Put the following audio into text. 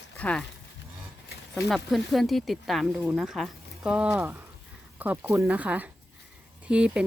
ค่ะ สำหรับเพื่อนๆที่ติดตามดูนะคะ ก็ ขอบคุณนะคะ ที่เป็น